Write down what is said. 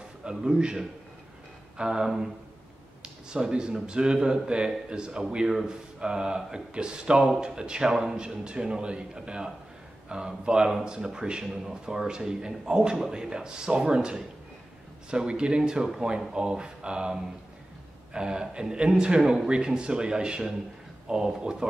Illusion. So there's an observer that is aware of a gestalt, a challenge internally about violence and oppression and authority, and ultimately about sovereignty. So we're getting to a point of an internal reconciliation of authority.